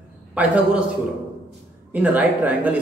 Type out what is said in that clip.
Pythagoras theorem. In a right triangle.